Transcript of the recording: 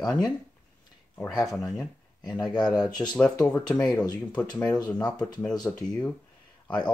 Onion, or half an onion. And I got just leftover tomatoes. You can put tomatoes or not put tomatoes, up to you. I